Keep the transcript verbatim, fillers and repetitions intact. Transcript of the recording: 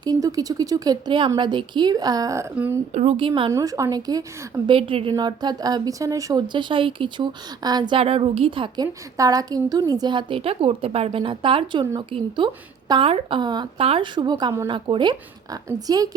কিন্তু কিছু কিছু ক্ষেত্রে আমরা দেখি রুগী মানুষ অনেকে বেডরিডেন, অর্থাৎ বিছানায় শয্যাশায়ী কিছু যারা রুগী থাকেন, তারা কিন্তু নিজে হাতে এটা করতে পারবে না। তার জন্য কিন্তু তার তার শুভকামনা করে যে।